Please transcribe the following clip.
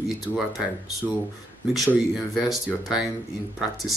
it over time. So make sure you invest your time in practicing.